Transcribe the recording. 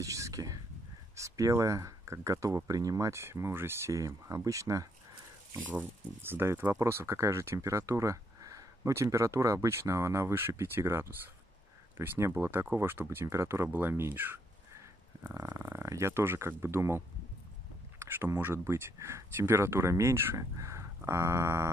Практически спелая, как готова принимать, мы уже сеем. Обычно задают вопросов, какая же температура. Ну, температура обычно она выше 5 градусов. То есть не было такого, чтобы температура была меньше. Я тоже как бы думал, что может быть температура меньше, а